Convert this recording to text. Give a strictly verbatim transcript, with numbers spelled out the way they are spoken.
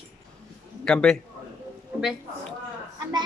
干杯！干杯！干杯！